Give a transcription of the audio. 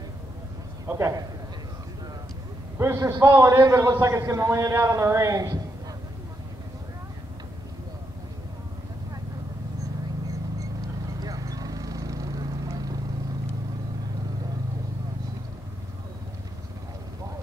Okay. Booster's falling in, but it looks like it's going to land out on the range.